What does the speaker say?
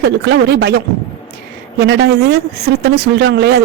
ஒரே பயம், என்னடா இது சிறுத்தைன்னு சொல்கிறாங்களே, அது.